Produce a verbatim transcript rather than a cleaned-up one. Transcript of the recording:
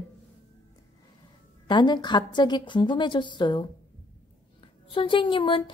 나는 갑자기 궁금해졌어요. 선생님은